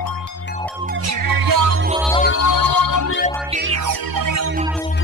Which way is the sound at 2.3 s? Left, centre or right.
Left.